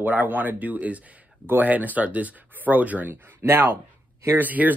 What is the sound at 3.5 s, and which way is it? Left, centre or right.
Speech, right.